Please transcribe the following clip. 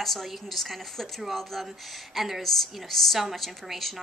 You can just kind of flip through all of them, and there's, you know, so much information.